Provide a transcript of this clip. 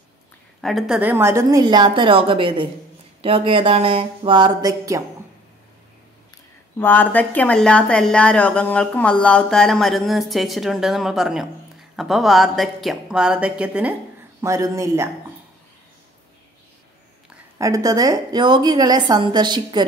അടുത്തത് മരുന്നില്ലാത്ത രോഗമേത്? രോഗം ഏതാണ്? വാർദ്ധക്യം. വാർദ്ധക്യമല്ലാത്ത എല്ലാ രോഗങ്ങൾക്കും അല്ലാഹു തആല മരുന്ന് നിശ്ചയിച്ചിട്ടുണ്ട് നമ്മൾ പറഞ്ഞു. അപ്പോൾ വാർദ്ധക്യത്തിന് മരുന്നില്ല. അടുത്തത് രോഗികളെ സന്ദർശിക്കരുത്.